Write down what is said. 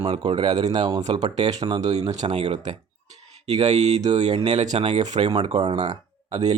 ಮಾಡಿಕೊಡ್ರಿ. ಅದರಿಂದ ಒಂದು ಸ್ವಲ್ಪ ಟೇಸ್ಟ್ ಅನ್ನೋದು ಇನ್ನೂ ಚೆನ್ನಾಗಿರುತ್ತೆ. ಈಗ ಇದು ಎಣ್ಣೆಯಲ್ಲೇ ಚೆನ್ನಾಗಿ ಫ್ರೈ ಮಾಡ್ಕೊಳ್ಳೋಣ. ಅದು.